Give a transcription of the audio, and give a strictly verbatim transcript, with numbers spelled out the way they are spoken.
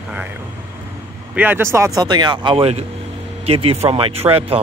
All right. But yeah, I just thought something I, I would give you from my trip. Um,